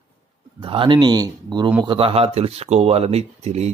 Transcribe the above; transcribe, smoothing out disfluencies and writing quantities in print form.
దానిని గురుముఖతః తెలుసుకోవాలని.